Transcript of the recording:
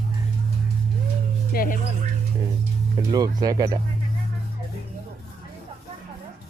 เนี่ยเห็นบ่ เออเป็นรูปเสือกระดาษ